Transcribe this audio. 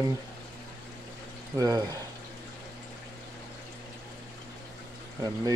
And